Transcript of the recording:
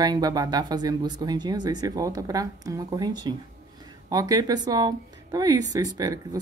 Vai embabadar fazendo duas correntinhas, aí você volta pra uma correntinha. Ok, pessoal? Então é isso, eu espero que